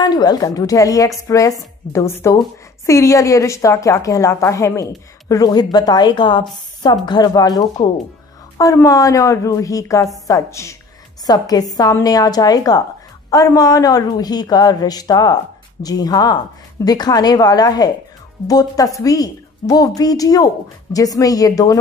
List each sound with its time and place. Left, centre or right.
0.0 s a woman's voice: centre